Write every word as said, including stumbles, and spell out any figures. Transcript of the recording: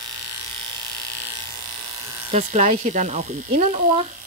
Das gleiche dann auch im Innenohr.